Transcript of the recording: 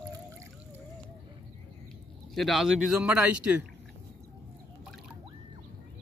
সে Raju বিজম্বাটা আইসটে।